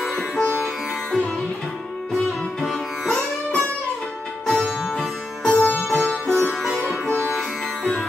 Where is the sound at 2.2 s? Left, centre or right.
Centre.